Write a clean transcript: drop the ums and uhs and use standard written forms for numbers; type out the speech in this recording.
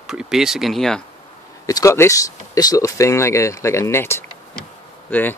Pretty basic in here. It's got this little thing like a net there.